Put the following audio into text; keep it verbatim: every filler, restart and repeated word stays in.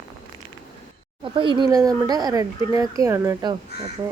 അപ്പോൾ ഇനിയുള്ളത് നമ്മുടെ റെഡ് പിനാക്കയാണ് കേട്ടോ. അപ്പോൾ.